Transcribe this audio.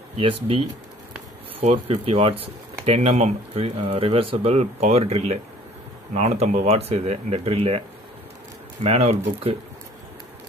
SB 450 watts 10 mm reversible power drill, 450 watts இது. இந்த drill manual book.